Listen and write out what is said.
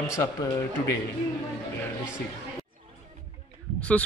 Comes up today. Let's see. So.